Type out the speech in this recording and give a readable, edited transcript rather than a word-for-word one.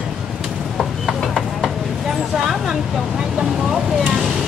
160, 50, 201 đi anh.